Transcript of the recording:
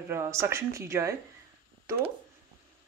Suction की जाए तो।